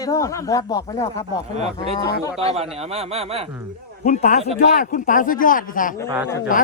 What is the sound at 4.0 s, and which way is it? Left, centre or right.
Speech, left.